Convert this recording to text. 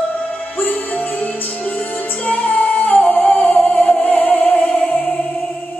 With each new day.